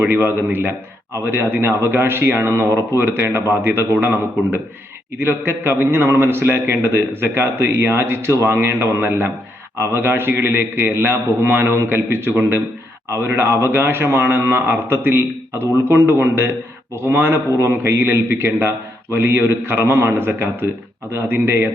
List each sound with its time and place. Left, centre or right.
0.0 s a man's voice: right
9.7 s a man's voice: right
10.0 s a man's voice: right
17.6 s a man's voice: right